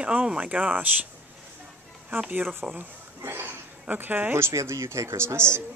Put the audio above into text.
Oh my gosh. How beautiful. Okay. Of course, we have the UK Christmas.